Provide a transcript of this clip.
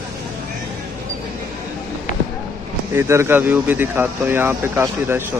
इधर का व्यू भी दिखाता हूँ, यहाँ पे काफ़ी रश।